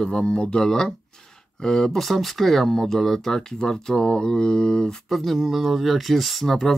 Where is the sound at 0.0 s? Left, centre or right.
Centre.